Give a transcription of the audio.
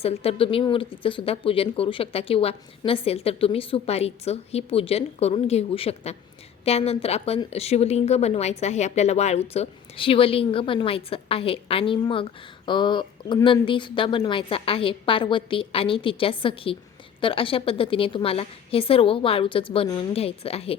असेल तर तुम्ही मूर्तीचं सुद्धा पूजन करू शकता किंवा नसेल तर तुम्ही सुपारीचंही पूजन करून घेऊ शकता. त्यानंतर आपण शिवलिंग बनवायचं आहे, आपल्याला वाळूचं शिवलिंग बनवायचं आहे आणि मग नंदीसुद्धा बनवायचा आहे, पार्वती आणि तिच्या सखी. तर अशा पद्धतीने तुम्हाला हे सर्व वाळूचंच बनवून घ्यायचं आहे.